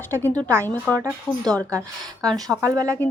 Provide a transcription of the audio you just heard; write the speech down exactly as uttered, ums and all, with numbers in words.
কিন্তু টাইমে করাটা খুব দরকার, কারণ সকালবেলা কিন্তু।